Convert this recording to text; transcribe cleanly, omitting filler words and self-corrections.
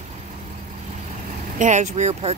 It has rear park.